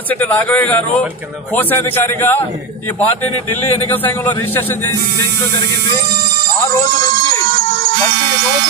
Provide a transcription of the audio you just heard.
శెట్టి రాఘవయ్య గారు కోశాధికారిగా ఈ పార్టీని ఢిల్లీ ఎన్నికల సంఘంలో రిజిస్ట్రేషన్ చేయించడం జరిగింది. ఆ రోజు నుంచి ప్రతి రోజు.